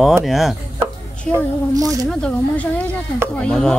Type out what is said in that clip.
Nè. Chưa có mua cho nó tôi có mua sao hết nó. Có mua.